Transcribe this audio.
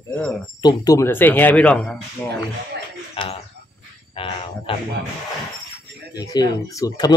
เด้อ ตุ่มๆ ใส่แหพี่น้อง แม่น ครับ นี่คือสูตรคำนวณ